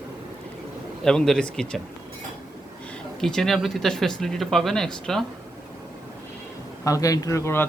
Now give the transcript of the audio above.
এবং that is kitchen. কিচেনে আপনি তিতাস ফ্যাসিলিটিটা পাবেন এক্সট্রা, হালকা ইন্টেরিয়র করা।